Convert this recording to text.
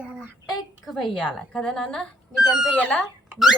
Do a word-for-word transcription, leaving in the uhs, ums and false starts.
ఎక్కువ వెయ్యాల కదా నాన్న? నీకెంత వెయ్యాలా? మీరు?